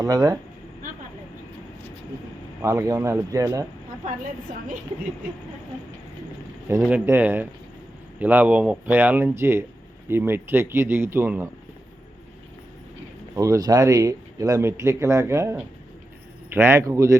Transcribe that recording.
పర్లేదా? వాళ్ళకి ఏమైనా హెల్ప్ చేయాలా? పర్లేదు స్వామి. ఎందుకంటే ఇలా ఓ 30 ఏళ్ళ నుంచి ఈ మెట్లు ఎక్కి దిగుతూ ఉన్నాం. ఒకసారి ఇలా మెట్లు ఎక్కలేక ట్రాక్ కుదిరి.